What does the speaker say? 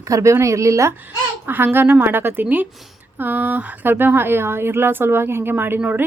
ಕರ್ಬೇವನ ಇರಲಿಲ್ಲ, ಹಂಗನ ಮಾಡಾಕತ್ತೀನಿ. ಕರ್ಬೇವು ಇರ್ಲಾರ ಸಲುವಾಗಿ ಹಾಗೆ ಮಾಡಿ ನೋಡಿರಿ.